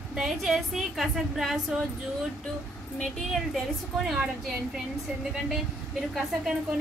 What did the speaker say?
దయచేసి కసక్ brasso jute material తెలుసుకొని order చేయండి ఫ్రెండ్స్. ఎందుకంటే మీరు కసక్ అనుకొని